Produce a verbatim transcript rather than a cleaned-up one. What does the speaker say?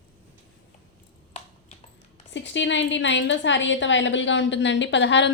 Sixteen ninety నైన్లో శారీ అయితే అవైలబుల్గా ఉంటుందండి. పదహారు.